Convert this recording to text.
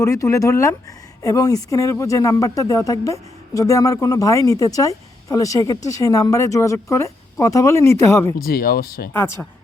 গরুই তুলে ধরলাম এবং স্ক্রিনের উপর যে নাম্বারটা দেওয়া থাকবে, যদি আমার কোনো ভাই নিতে চায় তাহলে সেক্ষেত্রে সেই নাম্বারে যোগাযোগ করে কথা বলে নিতে হবে। জি অবশ্যই। আচ্ছা।